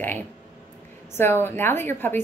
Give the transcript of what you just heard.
Day. So now that your puppy's